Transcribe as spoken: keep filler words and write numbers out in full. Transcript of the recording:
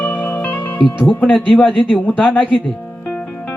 એ ધૂપને દીવા જીધી ઊંધા નાખી દે.